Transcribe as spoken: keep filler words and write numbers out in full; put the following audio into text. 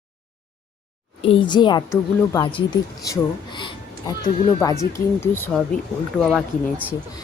এই যে এতগুলো বাজি দেখছো, এতগুলো বাজি কিন্তু সবই উল্টো বাবা কিনেছে।